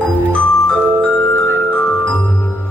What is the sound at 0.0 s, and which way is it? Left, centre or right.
Music, left.